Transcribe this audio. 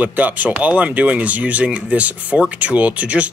Flipped up. So all I'm doing is using this fork tool to just